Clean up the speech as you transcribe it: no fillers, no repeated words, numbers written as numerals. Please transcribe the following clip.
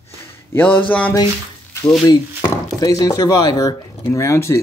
Yellow Zombie will be facing Survivor in round 2.